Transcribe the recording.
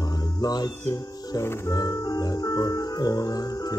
I liked it so well that for all I